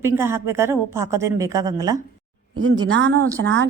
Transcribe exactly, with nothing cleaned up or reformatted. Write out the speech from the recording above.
ಉಪ್ಪಿನಕಾಯಿ ಹಾಕ್ಬೇಕಾದ್ರೆ ಉಪ್ಪು ಹಾಕೋದೇನು ಬೇಕಾಗಂಗಿಲ್ಲ. ಇದನ್ನು ದಿನಾನು ಚೆನ್ನಾಗಿ.